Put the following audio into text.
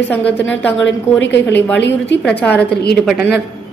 சங்கத்தினர் தங்களின் கோரிக்கைகளை வலியுறுத்தி பிரச்சாரத்தில் ஈடுபட்டனர்.